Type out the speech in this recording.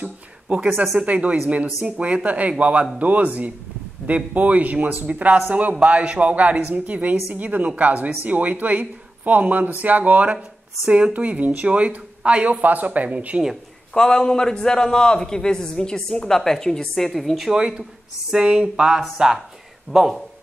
Porque 62 menos 50 é igual a 12. Depois de uma subtração, eu baixo o algarismo que vem em seguida, no caso esse 8 aí, formando-se agora 128. Aí eu faço a perguntinha. Qual é o número de 0 a 9 que vezes 25 dá pertinho de 128, sem passar? Bom,